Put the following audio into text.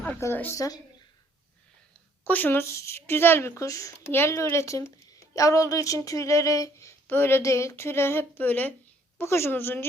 Arkadaşlar. Kuşumuz güzel bir kuş. Yerli üretim. Yavru olduğu için tüyleri böyle değil. Tüyleri hep böyle. Bu kuşumuzun